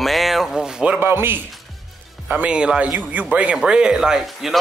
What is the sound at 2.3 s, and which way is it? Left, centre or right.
Speech, centre.